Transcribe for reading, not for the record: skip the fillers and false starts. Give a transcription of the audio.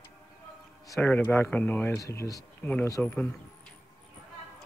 Sorry for the background noise, it's just windows open.